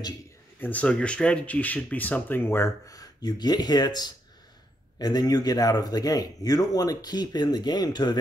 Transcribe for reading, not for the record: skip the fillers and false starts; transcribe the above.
And so your strategy should be something where you get hits and then you get out of the game. You don't want to keep in the game to